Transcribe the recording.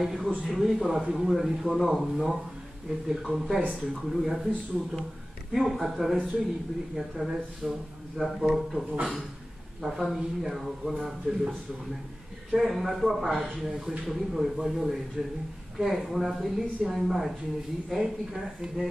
Hai ricostruito la figura di tuo nonno e del contesto in cui lui ha vissuto più attraverso i libri che attraverso il rapporto con la famiglia o con altre persone. C'è una tua pagina in questo libro che voglio leggervi, che è una bellissima immagine di etica ed